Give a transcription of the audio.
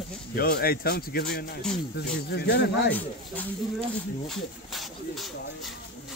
Yo, hey, tell him to give me a knife. Just get a knife.